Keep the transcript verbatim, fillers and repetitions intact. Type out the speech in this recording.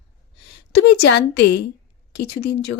তুমি জানতে কিছুদিন।